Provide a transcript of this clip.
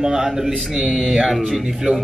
Mga unreleased ni Archie, ni Flow.